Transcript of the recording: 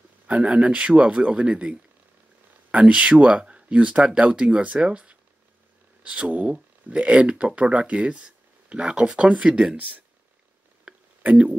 And unsure of anything. Unsure, you start doubting yourself. So the end product is lack of confidence. And